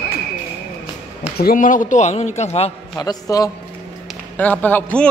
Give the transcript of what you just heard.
구경만 하고 또 안 오니까 가. 알았어. 야, 아빠 가. 붕어.